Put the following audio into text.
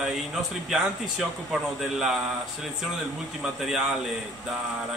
I nostri impianti si occupano della selezione del multimateriale da